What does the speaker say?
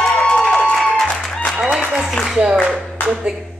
I like Dusty's show with the